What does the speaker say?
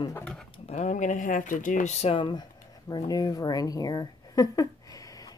But I'm going to have to do some maneuvering here.